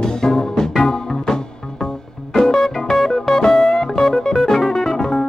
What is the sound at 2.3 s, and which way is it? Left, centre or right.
Music, centre.